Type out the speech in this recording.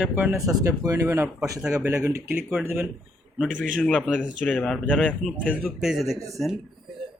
করেন না, সাবস্ক্রাইব করে নেবেন আর পাশে থাকা বেল আইকনটি ক্লিক করে দেবেন, নোটিফিকেশনগুলো আপনাদের কাছে চলে যাবে। আর যারা এখন ফেসবুক পেজে দেখতেছেন।